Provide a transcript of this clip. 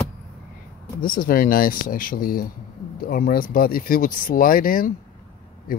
This is very nice, actually, the armrest, but if it would slide in, it